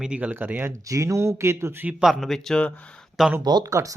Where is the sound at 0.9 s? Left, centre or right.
Right.